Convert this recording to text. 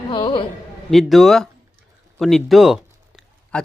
નિદ્દુ, ઓ નિદ્દુ, આ.